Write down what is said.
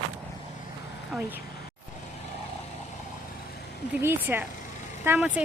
Ой. Дивіться, там оцей.